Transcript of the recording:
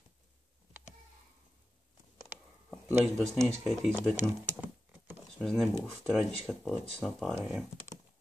Atliekas būs neieskaitīts, bet nu, vismaz nebūšu traģiski atpalicis no pārējiem.